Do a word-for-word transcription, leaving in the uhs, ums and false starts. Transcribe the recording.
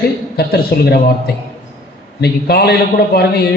கர்த்தர் சொல்லுகிற வார்த்தை. இன்னைக்கு காலையில் கூட பாருங்க.